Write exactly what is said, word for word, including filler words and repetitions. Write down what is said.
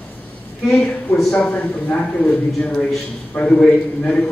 He was suffering from macular degeneration. By the way, medical